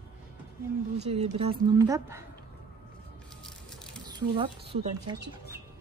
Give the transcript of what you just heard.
Эми бул жерге бир аз нымдап, суулап, суудан чачып.